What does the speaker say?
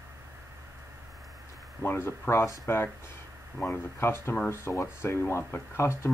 One is a prospect, one is a customer. So let's say we want the customer.